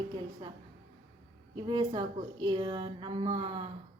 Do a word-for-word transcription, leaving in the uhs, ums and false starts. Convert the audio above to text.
ಕೆಲಸ ಇವೇ ಸಾಕು ನಮ್ಮ.